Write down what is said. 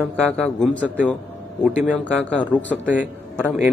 हम कहाँ कहाँ घूम सकते हो, ऊटी में हम कहाँ कहाँ रुक सकते हैं और हम।